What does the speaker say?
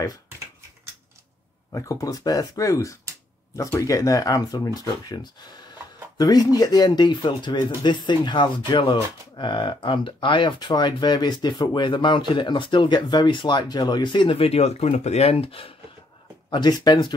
And a couple of spare screws. That's what you get in there, and some instructions. The reason you get the ND filter is that this thing has jello, and I have tried various different ways of mounting it, and I still get very slight jello. You'll see in the video that's coming up at the end, I dispensed